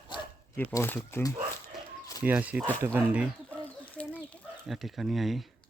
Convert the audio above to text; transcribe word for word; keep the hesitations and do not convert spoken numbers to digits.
हे पाहू शकतो, ही अशी तटबंदी या ठिकाणी आहे.